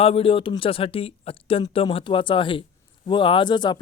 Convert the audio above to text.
हा व्हिडिओ तुमच्यासाठी अत्यंत महत्त्वाचा आहे व आजच.